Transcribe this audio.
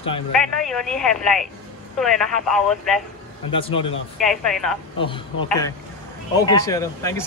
Time right now you only have like 2.5 hours left. And that's not enough. Yeah, it's not enough. Oh, okay. Okay, Cheryl. Thank you.